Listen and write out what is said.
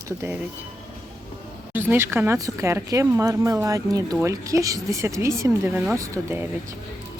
Знижка на цукерки, мармеладні дольки 68,99.